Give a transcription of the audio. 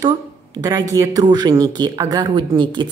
Дорогие труженики, огородники,